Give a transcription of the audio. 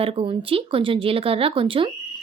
వరకు ఉంచి కొంచెం జీలకర్ర, కొంచెం.